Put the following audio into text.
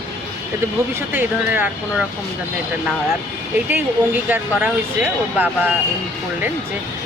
যাতে ভবিষ্যতে এই ধরনের আর কোনো রকম যেন এটা না হয়। আর এইটাই অঙ্গীকার করা হয়েছে, ওর বাবা উনি করলেন যে।